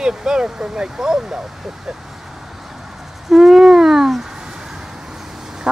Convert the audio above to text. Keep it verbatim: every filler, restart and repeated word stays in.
It better for my phone though. Yeah.